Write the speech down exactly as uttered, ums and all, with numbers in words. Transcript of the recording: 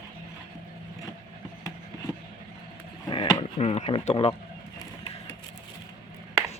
อ่าอืมให้มันตรงล็อก